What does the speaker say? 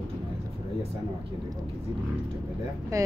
Tunaweza furahia sana wakizidi kututembelea.